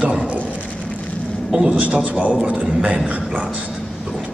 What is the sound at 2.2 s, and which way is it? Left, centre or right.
Speech, right.